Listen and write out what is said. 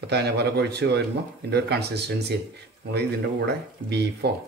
അപ്പോൾ തേങ്ങാപ്പാലൊക്കെ ഒഴിച്ച് വരുമ്പോൾ ഇതിന്റെ ഒരു കൺസിസ്റ്റൻസി നമ്മൾ ഇതിന്റെ കൂടെ ബീഫോ.